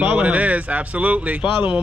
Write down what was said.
Know what it is, absolutely. Follow him.